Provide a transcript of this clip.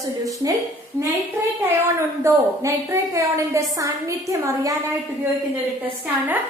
സൊല്യൂഷനിൽ nitrate ion ഉണ്ടോ, nitrate അയോണിന്റെ സാന്നിധ്യം അറിയാനായിട്ട് ഉപയോഗിക്കുന്ന ഒരു ടെസ്റ്റാണ്.